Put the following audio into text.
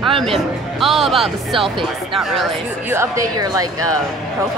I'm all about the selfies. Not really. You update your profile.